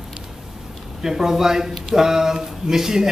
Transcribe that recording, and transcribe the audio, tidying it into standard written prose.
Can provide machine.